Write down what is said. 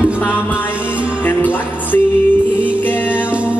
ตาไม้แห่งวัดสี แก้ว